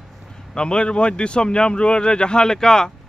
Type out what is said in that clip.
ᱱᱚᱣᱟ ᱢᱚᱭᱩᱨᱵᱷᱚᱸᱡᱽ ᱫᱤᱥᱚᱢ ᱧᱟᱢ ᱨᱩᱣᱟᱹᱲ ᱨᱮ ᱡᱟᱦᱟᱸ ᱞᱮᱠᱟ